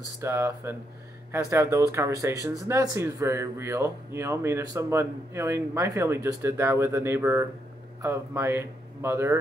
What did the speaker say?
Stuff, and has to have those conversations, and that seems very real. You know, I mean, if someone, you know, I mean, my family just did that with a neighbor of my mother.